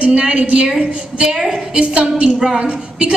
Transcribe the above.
Denied a year, there is something wrong. Because